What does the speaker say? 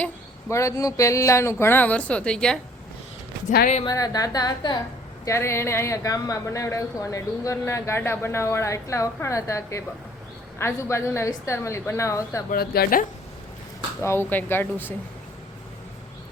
બળદનું પહેલાંનું ઘણા વર્ષો થઈ ગયા. જ્યારે મારા દાદા હતા ત્યારે એણે અહીંયા ગામમાં બનાવડાવ્યું હતું અને ડુંગરના ગાડા બનાવવાવાળા એટલા વખાણ હતા કે આજુબાજુના વિસ્તારમાં બનાવવા આવતા બળદ ગાડા. તો આવું કંઈક ગાડું છે.